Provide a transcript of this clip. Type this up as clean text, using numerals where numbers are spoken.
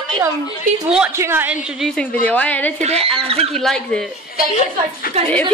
He's watching our introducing video. I edited it and I think he likes it. If